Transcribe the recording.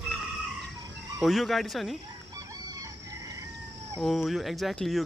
हो, यो गाडी छ नि, हो यो एक्ज्याक्टली यो।